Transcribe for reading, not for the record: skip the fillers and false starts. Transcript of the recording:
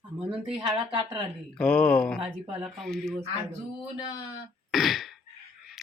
म्हणून ती हाडा ताट राहिली. हो. भाजीपाला खाऊन दिवस काढून. अजून.